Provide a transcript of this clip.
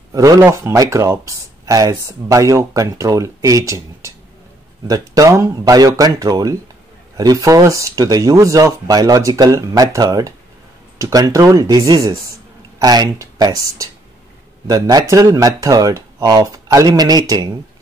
Role of microbes as biocontrol agent. The term biocontrol refers to the use of biological method to control diseases and pests. The natural method of eliminating